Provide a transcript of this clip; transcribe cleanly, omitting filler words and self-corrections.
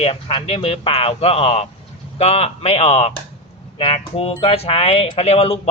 ลี่ยมขันด้วยมือเปล่าก็ออก ก็ไม่ออก นะครูก็ใช้เขาเรียกว่าลูก